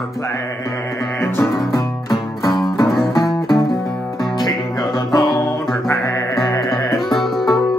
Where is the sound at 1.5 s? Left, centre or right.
Left.